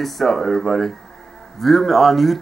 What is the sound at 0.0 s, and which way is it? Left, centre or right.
Speech, centre.